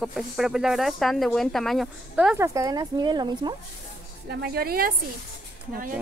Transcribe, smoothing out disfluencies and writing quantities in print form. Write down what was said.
Pesos, pero pues la verdad están de buen tamaño. ¿Todas las cadenas miden lo mismo? La mayoría sí. La mayoría.